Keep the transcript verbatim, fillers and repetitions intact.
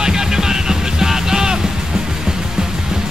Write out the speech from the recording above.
Che mare non bruciato.